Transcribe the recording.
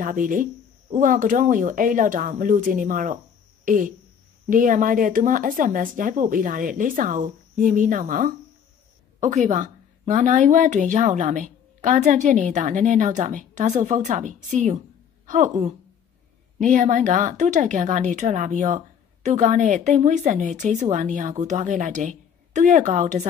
လာပြီလေ။ဦးကကတော့ဝင်ကိုအဲ့လောက်တောင်မလို့ချင်နေမှတော့အေးနေရမိုင်းတဲ့သူမ SMS ရိုက်ပို့ပေးလာတဲ့လိပ်စာကိုမြင်ပြီးနောက်မှာ Okay ပါငါနိုင်ဝက်အတွင်ရအောင်လာမယ်။ကားကြန့်ဖြစ်နေတာနည်းနည်းနောက်ကျမယ်။ဒါဆိုဖုတ်ချပြီ။ See you။ ဟုတ်ဦး။နေရမိုင်းကသူ့တိုက်ခန်းကနေထွက်လာပြီးတော့သူ့ကားနဲ့တိမ်မွေးဆန်တွေချိတ်ဆူအားနေရာကိုသွားခဲ့လိုက်တယ်။သူ့ရဲ့ကားကိုတ